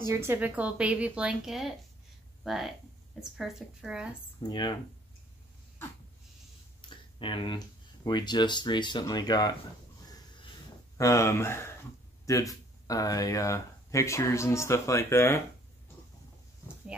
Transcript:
Your typical baby blanket, but it's perfect for us. Yeah. And we just recently got, did pictures and stuff like that.